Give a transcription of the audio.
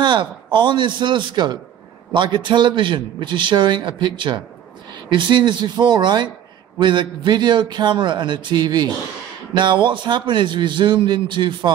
Have on the oscilloscope like a television which is showing a picture. You've seen this before, right? With a video camera and a TV. Now what's happened is we zoomed in too far.